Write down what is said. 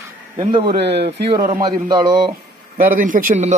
எந்த ஒரு ஃபீவர் வர மாதிரி இருந்தாலோ வேற எதுவும் இன்ஃபெக்ஷன் இருந்தாலோ.